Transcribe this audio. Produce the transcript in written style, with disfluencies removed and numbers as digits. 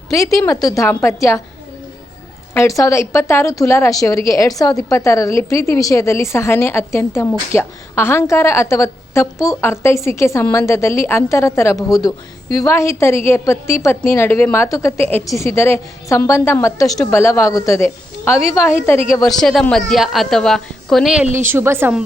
ಪ್ರೀತಿ ಮತ್ತು ದಾಂಪತ್ಯ 2026. ತುಲಾರಾಶಿಯವರಿಗೆ 2026ರಲ್ಲಿ ಪ್ರೀತಿ ವಿಷಯದಲ್ಲಿ ಸಹನೆ ಅತ್ಯಂತ ಮುಖ್ಯ. ಅಹಂಕಾರ ಅಥವಾ ತಪ್ಪು ಅರ್ಥೈಸಿಕೆ ಸಂಬಂಧದಲ್ಲಿ ಅಂತರ ತರಬಹುದು. ವಿವಾಹಿತರಿಗೆ ಪತಿ ಪತ್ನಿ ನಡುವೆ ಮಾತುಕತೆ ಹೆಚ್ಚಿಸಿದರೆ ಸಂಬಂಧ ಮತ್ತಷ್ಟು ಬಲವಾಗುತ್ತದೆ. ಅವಿವಾಹಿತರಿಗೆ ವರ್ಷದ ಮಧ್ಯ ಅಥವಾ ಕೊನೆಯಲ್ಲಿ ಶುಭ.